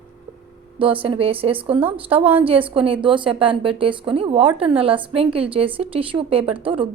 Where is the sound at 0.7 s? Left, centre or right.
Right.